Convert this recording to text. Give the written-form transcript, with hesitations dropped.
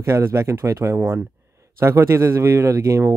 Characters back in 2021. Sakura takes the review of the Game.